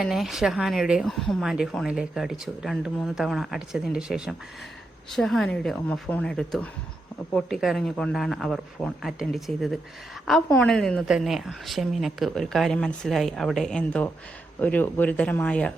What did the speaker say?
തന്നെ ഷഹാനയുടെ ഉമ്മാന്റെ ഫോണിലേക്ക് അടിച്ചു. 2-3 തവണ അടിച്ചതിന് ശേഷം ഷഹാനയുടെ ഉമ്മ ഫോൺ എടുത്തു. പൊട്ടിക്കരഞ്ഞുകൊണ്ടാണ് അവർ ഫോൺ അറ്റൻഡ് ചെയ്തത്. ആ ഫോണിൽ നിന്ന് തന്നെ ഷമീനക്ക് ഒരു കാര്യം മനസ്സിലായി. അവിടെ എന്തോ ഒരു ഗുരുതരമായ